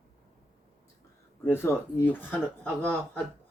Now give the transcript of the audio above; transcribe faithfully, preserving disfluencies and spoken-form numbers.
그래서 이 화, 화가 화,